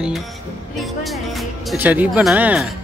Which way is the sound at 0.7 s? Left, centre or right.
Centre.